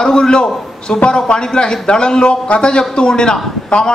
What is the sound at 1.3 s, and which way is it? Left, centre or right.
Speech, left.